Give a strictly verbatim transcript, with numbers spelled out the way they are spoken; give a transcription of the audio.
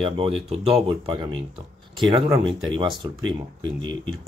Abbiamo detto dopo il pagamento, che naturalmente è rimasto il primo, quindi il